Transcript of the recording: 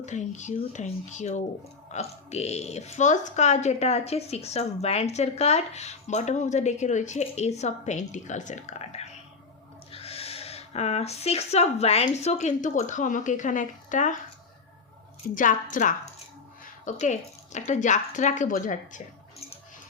Thank you, thank you. Okay, first card যেটা আছে six of ওয়ান্ডসের card, bottom of the ডেকে রয়েছে S of পেন্টিকালসের card. Six of ওয়ান্ডসও কিন্তু কোথাও আমাকে এখানে একটা যাত্রা, ওকে, একটা যাত্রাকে বোঝাচ্ছে।